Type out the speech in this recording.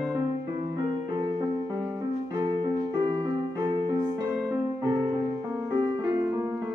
(no speech)